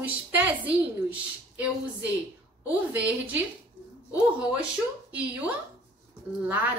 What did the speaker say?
Os pezinhos eu usei o verde, o roxo e o laranja.